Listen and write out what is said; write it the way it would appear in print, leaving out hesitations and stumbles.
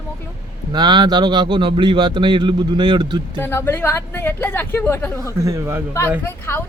મોકલું. ના, તારો કાકો નબળી વાત નહીં, એટલું બધું નહીં, અડધું જ. તો નબળી વાત નહીં, એટલે જ આખી બોટલ મોકલું. ભાગો, બાય. કઈ ખાવું.